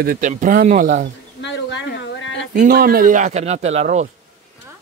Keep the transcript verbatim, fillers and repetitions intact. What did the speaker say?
De temprano a las... Madrugaron ahora a las No me digas que arruinaste el arroz.